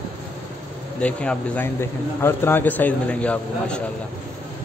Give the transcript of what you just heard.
देखें आप डिज़ाइन देखें, हर तरह के साइज़ मिलेंगे आपको माशाअल्लाह।